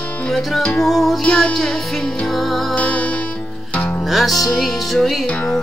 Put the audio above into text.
Με τραγούδια και φιλιά, να σε η ζωή μου.